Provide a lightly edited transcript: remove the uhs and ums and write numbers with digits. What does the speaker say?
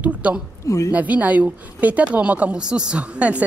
Tout le temps na vie na yo, peut-être bamakambo mosusu.